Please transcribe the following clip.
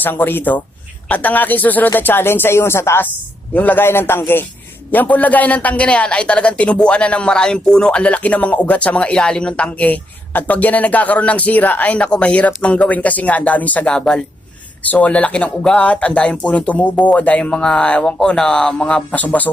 Ko rito. At ang aking susunod na challenge ay yung sa taas, yung lagay ng tangke. Yan po lagay ng tangke na yan ay talagang tinubuan na ng maraming puno, ang lalaki ng mga ugat sa mga ilalim ng tangke. At pag yan na nagkakaroon ng sira, ay nako, mahirap nang gawin kasi nga ang daming sagabal. So, ang lalaki ng ugat, ang daming punong tumubo, ang daming mga, ewan ko, na mga baso-baso.